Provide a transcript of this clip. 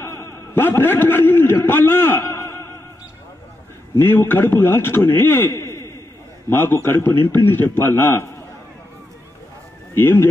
మా ప్లేట్ కడిగింది చెప్పాలా? నీవు కడుపు కాల్చుకొని మాకు కడుపు నింపింది చెప్పాలనా? ఏం?